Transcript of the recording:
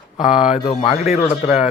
ಇದು ಮಾಗಡಿ ರೋಡ್ ಹತ್ರ.